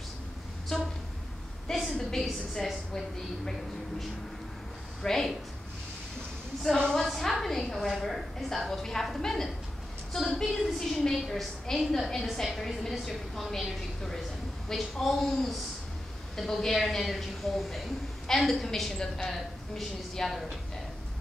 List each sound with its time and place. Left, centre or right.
1.7 s a sound: centre
2.5 s a woman's voice: centre
5.0 s a woman's voice: centre
7.2 s a woman's voice: centre